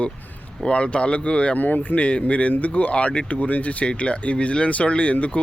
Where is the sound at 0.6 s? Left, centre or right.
Left.